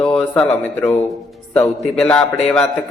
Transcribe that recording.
તો ચાલો મિત્રો, સૌથી પહેલા આપણે વાત.